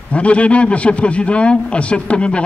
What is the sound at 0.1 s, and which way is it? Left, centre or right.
A man's voice, centre.